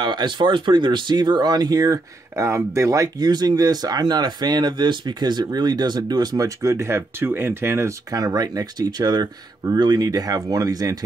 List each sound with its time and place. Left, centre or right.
0.0 s speech: right
2.3 s speech: right
3.2 s speech: right
8.2 s speech: right